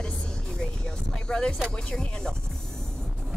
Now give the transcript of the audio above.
A CB radio. So my brother said, what's your handle?